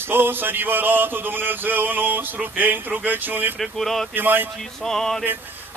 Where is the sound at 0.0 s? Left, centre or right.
Right.